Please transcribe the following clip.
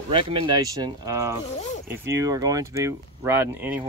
Recommendation of if you are going to be riding any